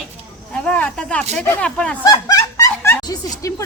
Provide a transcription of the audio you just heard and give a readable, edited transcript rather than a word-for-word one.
अबा, आता जातोय का नाही आपण असं अशी सिस्टीम.